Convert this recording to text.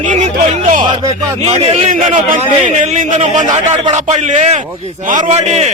ನೀನ್ ನಿಂತ್ಕೋ ಹಿಂದು. ನೀನ್ ಎಲ್ಲಿಂದನೋ ಬಂದ್ ಆಟ ಆಡ್ಬೇಡಪ್ಪ ಇಲ್ಲಿ. ಮಾರ್ವಾಡಿ.